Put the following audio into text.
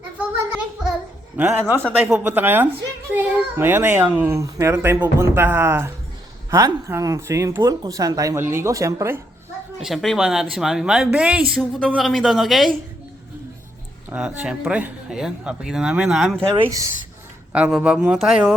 Napupunta pool. Ah, ano? Saan tayo pupunta ngayon? Ngayon ay ang meron tayong pupuntahan, ang swimming pool kung saan tayo maliligo, siyempre. Siyempre, iwan natin si Mami. Mami Base! Pupunta muna kami doon, okay? At siyempre, ayan, papakita namin ang aming terrace. Para baba muna tayo.